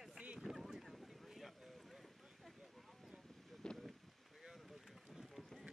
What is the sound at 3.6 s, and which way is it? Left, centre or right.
Boat, centre.